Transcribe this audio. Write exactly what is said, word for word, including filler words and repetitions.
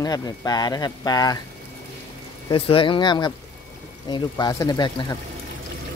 นะครับนี่ปลานะครับปลา สวยๆงามๆครับ นี่ลูกปลาเซนแบกนะครับ